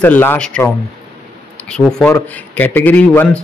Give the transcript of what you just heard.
The last round. So for category 1